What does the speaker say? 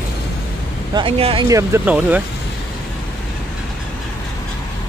Anh Điềm giật nổ thử.